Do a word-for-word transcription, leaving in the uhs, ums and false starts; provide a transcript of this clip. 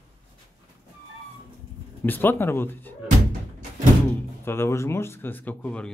Бесплатно работаете? Да. Ну, тогда вы же можете сказать, с какой вы.